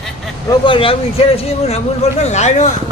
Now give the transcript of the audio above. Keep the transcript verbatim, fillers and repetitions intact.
เราบ่แล้วมีเท่าที่มันหามันคนมันหลายเนาะ